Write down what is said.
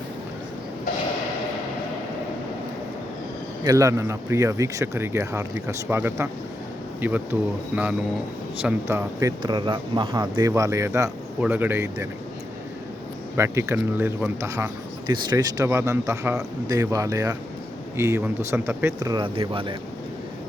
ಎಲ್ಲ ನನ್ನ ಪ್ರಿಯ ವೀಕ್ಷಕರಿಗೆ ಹಾರ್ದಿಕ ಸ್ವಾಗತ. ಇವತ್ತು ನಾನು ಸಂತ ಪೇತ್ರರ ಮಹಾ ದೇವಾಲಯದ ಒಳಗಡೆ ಇದ್ದೇನೆ. ವ್ಯಾಟಿಕನ್ನಲ್ಲಿರುವಂತಹ ಅತಿ ಶ್ರೇಷ್ಠವಾದಂತಹ ದೇವಾಲಯ ಈ ಒಂದು ಸಂತ ಪೇತ್ರರ ದೇವಾಲಯ.